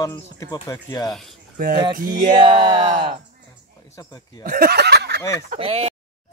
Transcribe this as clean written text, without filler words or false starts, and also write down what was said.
Sedih apa bahagia? Bahagia. Kok iso bahagia? Wes.